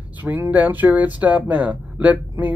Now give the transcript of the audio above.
Swing down chariot, stop now. Let me